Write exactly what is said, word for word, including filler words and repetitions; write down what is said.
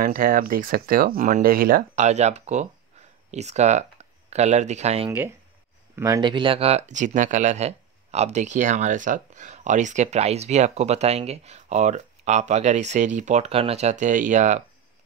है, आप देख सकते हो मंडेविला। आज आपको इसका कलर दिखाएंगे। मंडेविला का जितना कलर है आप देखिए हमारे साथ, और इसके प्राइस भी आपको बताएंगे। और आप अगर इसे रिपोर्ट करना चाहते हैं या।